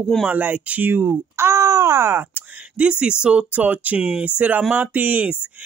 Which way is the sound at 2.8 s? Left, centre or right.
Right.